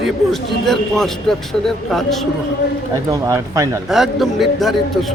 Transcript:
মসজিদের কনস্ট্রাকশনের কাজ শুরু হবে। একদম ফাইনাল, একদম নির্ধারিত।